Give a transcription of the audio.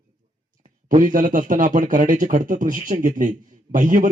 Police दलात असताना आपण कराटेचे खडतर प्रशिक्षण घेतले. बाह्य.